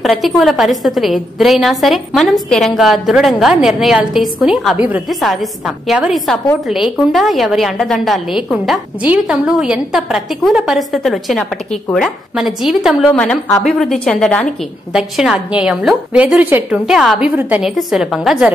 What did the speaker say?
ప్రతికూల పరిస్థితులు ఎదురైనా సరే మనం స్థిరంగా దృఢంగా నిర్ణయాలు తీసుకుని అభివృద్ధి సాధిస్తాం. ఎవరి సపోర్ట్ లేకుండా, ఎవరి అండదండ లేకుండా జీవితంలో ఎంత ప్రతికూల పరిస్థితులు వచ్చినప్పటికీ కూడా మన జీవితంలో మనం అభివృద్ధి చెందడానికి దక్షిణ ఆగ్నేయంలో వెదురు చెట్టు ఉంటే ఆ అభివృద్ధి అనేది సులభంగా జరుగుతుంది.